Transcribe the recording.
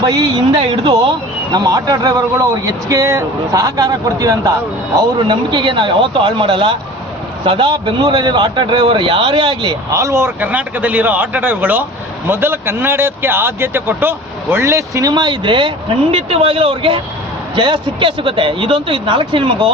By ಇಂದ ಹಿಡಿದು ನಮ್ಮ ಆಟೋ ಡ್ರೈವರ್ಗಳು ಅವ್ರಿಗೆ ಹೆಚ್ಚಿಗೆ ಸಹಕಾರ ಕೊಡ್ತೀವಿ ಅಂತ ಅವರು ನಂಬಿಕೆಗೆ ನಾವು ಯಾವತ್ತೂ ಹಾಳು ಮಾಡಲ್ಲ. ಸದಾ ಬೆಂಗಳೂರಲ್ಲಿರೋ ಆಟೋ ಡ್ರೈವರ್ ಯಾರೇ ಆಗಲಿ, ಆಲ್ ಓವರ್ ಕರ್ನಾಟಕದಲ್ಲಿರೋ ಆಟೋ ಡ್ರೈವರ್ಗಳು ಮೊದಲು ಕನ್ನಡಕ್ಕೆ ಆದ್ಯತೆ ಕೊಟ್ಟು ಒಳ್ಳೆ ಸಿನಿಮಾ ಇದ್ದರೆ ಖಂಡಿತವಾಗ್ಲೂ ಅವ್ರಿಗೆ ಜಯ ಸಿಕ್ಕೇ ಸಿಗುತ್ತೆ. ಇದಂತೂ ಇದು 4 ಸಿನಿಮಾಗೂ.